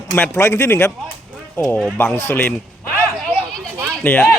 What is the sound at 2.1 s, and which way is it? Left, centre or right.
Speech, left.